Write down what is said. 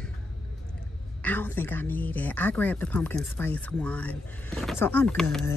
I don't think I need it. I grabbed the pumpkin spice one, so I'm good.